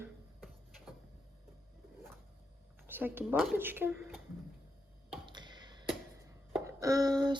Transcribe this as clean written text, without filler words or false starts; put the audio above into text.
Всякі баночки.